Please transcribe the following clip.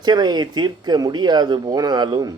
பிரச்சனையை தீர்க்க முடியாது போனாலும்.